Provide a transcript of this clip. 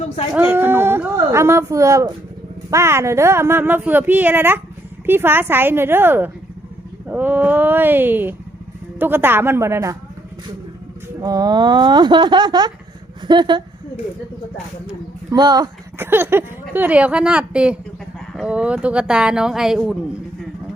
สงสัยแจกขนมเด้อ เอามาเผื่อป้าหน่อยเด้อ เอามาเผื่อพี่อะไรนะ พี่ฟ้าใสหน่อยเด้อ โอ้ย ตุ๊กตามันบ่นั่นน่ะ อ๋อ คือเดี๋ยวจะตุ๊กตากันมัน บ่ คือเดียวขนาดติ โอ้ ตุ๊กตาน้องไออุ่น